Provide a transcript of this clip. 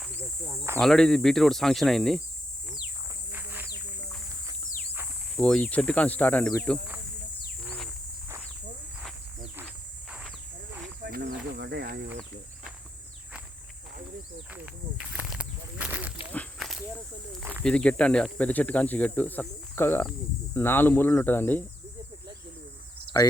Already ఇది BT road sanction అయింది. ఓ ఈ చెట్టు కానీ స్టార్ట్ అండి బిట్టు. ఇది గెట్టు అండి, పెద్ద చెట్టు కాంచి గెట్టు చక్కగా నాలుగు మూలలు ఉంటుందండి.